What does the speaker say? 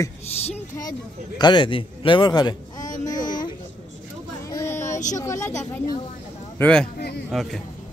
ཞིམ་དྲགས་འདུག་ག་རེ་འདི་ཕ་ལེ་ཝར་ག་རེ། ཤོ་ཀོ་ལ་དང་ཝ་ནི། རེད་པས། ཨོ་ཁེ།